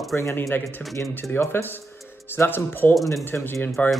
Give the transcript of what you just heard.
Bring any negativity into the office. So that's important in terms of your environment.